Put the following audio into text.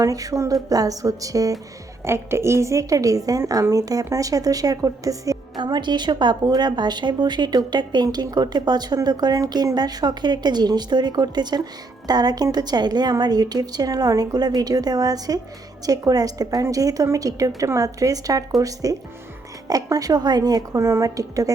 অনেক সুন্দর, প্লাস হচ্ছে একটা ইজি একটা ডিজাইন। আমি তাই আপনাদের সাথেও শেয়ার করতেছি। আমার যেসব আপুরা বাসায় বসে টুকটাক পেন্টিং করতে পছন্দ করেন কিংবা শখের একটা জিনিস তৈরি করতে চান, তারা কিন্তু চাইলে আমার ইউটিউব চ্যানেলে অনেকগুলো ভিডিও দেওয়া আছে, চেক করে আসতে পারেন। যেহেতু আমি টিকটকটা মাত্রই স্টার্ট করছি, এক মাসও হয়নি এখনও আমার টিকটক।